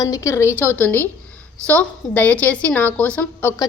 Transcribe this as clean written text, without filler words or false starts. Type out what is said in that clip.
మందికి రీచ్ అవుతుంది. సో దయచేసి నా కోసం ఒక్క